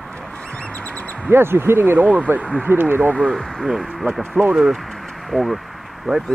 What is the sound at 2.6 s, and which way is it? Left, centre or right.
Speech, right.